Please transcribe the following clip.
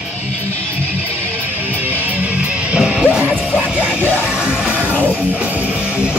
Let's fucking go!